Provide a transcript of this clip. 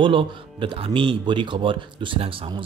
म्हणटच आमी बरी खबर दुसऱ्यांक सांगूंक.